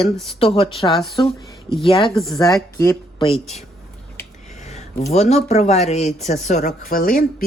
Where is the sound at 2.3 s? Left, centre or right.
Centre.